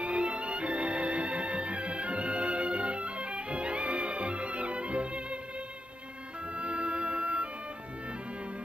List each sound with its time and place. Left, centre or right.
0.0 s music: right
6.5 s music: right